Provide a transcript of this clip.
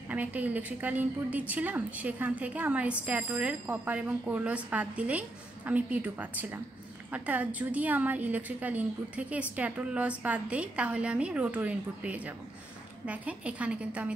আমি একটা electrical input দিচ্ছিলাম, সেখান থেকে আমার স্ট্যাটরের কপার এবং কোর লস বাদ দিলেই আমি P2 পাচ্ছিলাম। অর্থাৎ যদি আমার ইলেকট্রিক্যাল ইনপুট থেকে স্ট্যাটর লস বাদ দেই তাহলে আমি রোটর ইনপুট পেয়ে যাব। দেখেন এখানে কিন্তু আমি